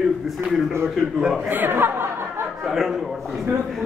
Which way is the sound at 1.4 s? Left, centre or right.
Right.